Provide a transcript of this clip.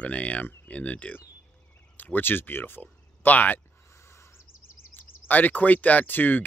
a.m. in the dew, which is beautiful. But I'd equate that to